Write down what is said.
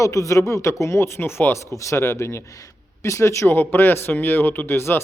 Я тут зробив таку моцну фаску всередині. Після чого пресом я його туди.